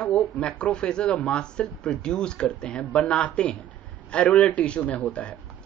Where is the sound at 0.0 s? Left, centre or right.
Centre.